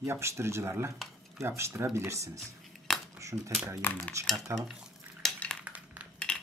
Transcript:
Yapıştırıcılarla yapıştırabilirsiniz. Şunu tekrar yerinden çıkartalım.